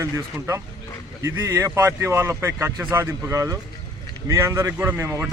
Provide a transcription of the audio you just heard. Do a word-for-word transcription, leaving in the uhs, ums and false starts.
తీసుకుంటాం. ఇది ఏ పార్టీ వాళ్ళపై కక్ష సాధింపు కాదు. మీ అందరికి కూడా మేము ఒకటే.